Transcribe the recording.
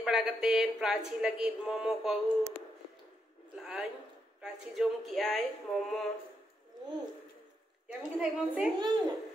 बड़ा कते प्राची लगी मोमो को लाइन प्राची जोम की आए मोमो। यमी की थाई ममते।